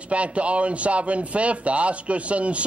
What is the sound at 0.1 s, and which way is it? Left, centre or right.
Speech, right.